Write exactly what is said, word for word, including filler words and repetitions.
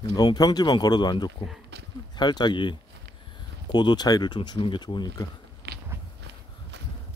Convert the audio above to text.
너무 평지만 걸어도 안 좋고 살짝 이 고도 차이를 좀 주는 게 좋으니까.